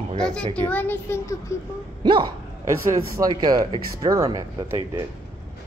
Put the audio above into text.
Does it do anything to people? No, it's like an experiment that they did.